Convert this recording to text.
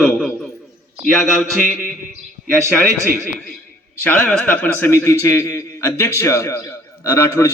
या गावचे, या शाळेचे शाळा व्यवस्थापन समितीचे अध्यक्ष राठोड.